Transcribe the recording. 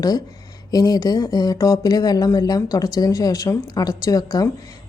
ഇനി ഇത് ടോപ്പിലെ വെള്ളമെല്ലാം തുടച്ചതിന് ശേഷം അടച്ചു വെക്കാം.